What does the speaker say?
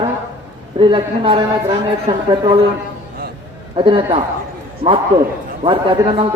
Shri Lakshminarayana granites and petroleum అధినేత మార్టూర్ వారికి అభినందనలు.